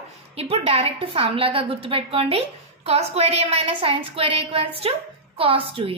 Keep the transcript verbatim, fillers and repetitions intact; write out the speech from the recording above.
ఇప్పుడు direct ఫార్ములాగా గుర్తుపెట్టుకోండి. Cos square A minus sine square equals to cos two.